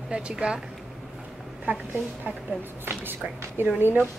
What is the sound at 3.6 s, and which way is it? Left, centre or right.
Speech, right.